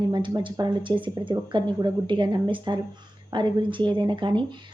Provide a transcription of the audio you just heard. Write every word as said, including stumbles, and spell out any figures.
మంచి మంచి పనులు చేసి ప్రతి ఒక్కరిని కూడా గుడ్డిగా నమ్మేస్తారు. వారి గురించి ఏదైనా కానీ.